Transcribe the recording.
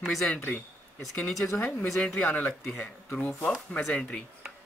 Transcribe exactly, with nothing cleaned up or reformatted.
Mesentery. इसके नीचे जो है मेसेंट्री आने लगती है, तो roof of mesentery.